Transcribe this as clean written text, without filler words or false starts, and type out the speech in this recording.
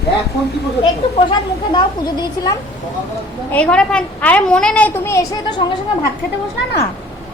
এখন কি প্রসাদ? একটু প্রসাদ মুখে দাও, পুজো দিয়েছিলাম। এই ঘরে ফ্যান। আরে মনে নেই, তুমি এসে তো সঙ্গে সঙ্গে ভাত খেতে বসলা না।